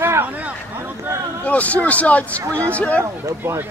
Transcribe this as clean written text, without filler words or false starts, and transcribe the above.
Little suicide squeeze here. No bunt.